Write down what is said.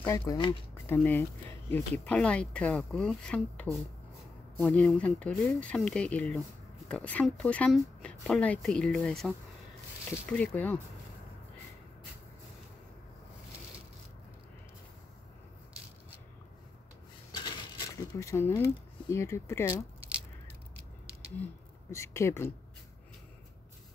깔고요. 그 다음에 여기 펄라이트하고 상토, 원예용 상토를 3대1로, 그러니까 상토 3, 펄라이트 1로 해서 이렇게 뿌리고요. 그리고 저는 얘를 뿌려요. 무스케분.